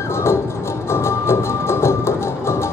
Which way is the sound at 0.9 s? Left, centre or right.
Left.